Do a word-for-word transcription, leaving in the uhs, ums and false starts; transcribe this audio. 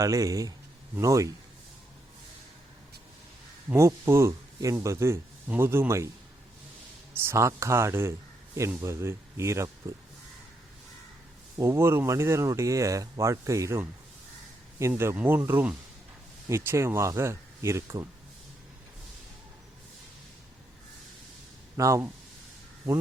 நோய், மூப்பு என்பது முதுமை, சாக்காடு என்பது இறப்பு. ஒவ்வொரு மனிதனுடைய வாழ்க்கையிலும் இந்த மூன்றும் நிச்சயமாக இருக்கும். நாம்.